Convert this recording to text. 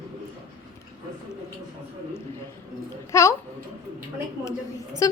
খাও। অনেক মজা হয়েছে।